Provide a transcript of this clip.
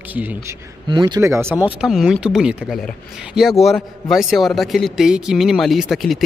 Aqui, gente. Muito legal. Essa moto tá muito bonita, galera. E agora vai ser a hora daquele take minimalista, aquele take.